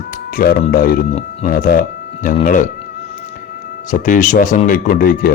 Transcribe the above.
ക്കാറുണ്ടായിരുന്നു. നാഥ, ഞങ്ങൾ സത്യവിശ്വാസം കൈക്കൊണ്ടിരിക്കുക.